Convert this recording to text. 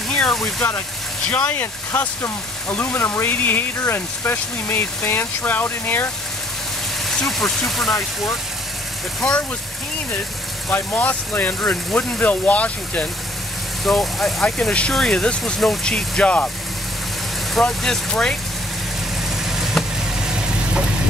Here we've got a giant custom aluminum radiator and specially made fan shroud in here. Super, super nice work. The car was painted by Mosslander in Woodinville, Washington. So I can assure you this was no cheap job. Front disc brakes.